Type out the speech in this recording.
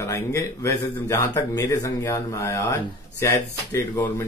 कराएंगे। वैसे जहां तक मेरे संज्ञान में आया है, शायद स्टेट गवर्नमेंट।